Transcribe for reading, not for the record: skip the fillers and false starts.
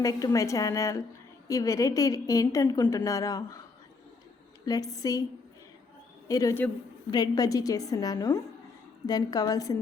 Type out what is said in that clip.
Back to my channel. ఈ variety ఏంటనుకుంటున్నారా? Let's see. ఈరోజు bread bajji చేస్తున్నాను. దానికి కావాల్సింది.